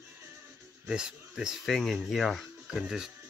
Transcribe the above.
This thing in here can just